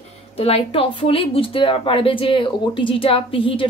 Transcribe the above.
তো লাইটটা অফ হলেই বুঝতে পারবে যে ওটিজিটা প্রিহিটেড।